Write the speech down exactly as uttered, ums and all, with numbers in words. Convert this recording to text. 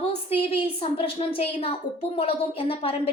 Flowers ടിവിയിൽ സംപ്രേഷണം ചെയ്യുന്ന ഉപ്പും മുളകും എന്ന പരമ്പര.